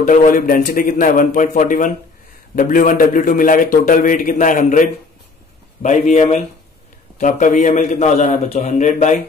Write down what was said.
Total volume density कितना है 1.41, W1 W2 मिला के टोटल वेट कितना है 100 बाई VML। तो आपका VML कितना हो जाना है बच्चों 100 बाई।